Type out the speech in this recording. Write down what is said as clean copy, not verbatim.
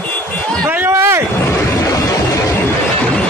Ayo.